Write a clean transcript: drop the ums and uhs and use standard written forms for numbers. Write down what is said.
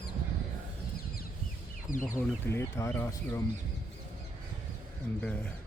கும்பகோணத்திலே தாராசுரம் என்ற